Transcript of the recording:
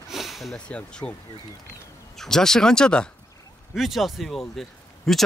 Калласы хам чоң өзүнүн. Жашы канчада? 3 асы болду. 3.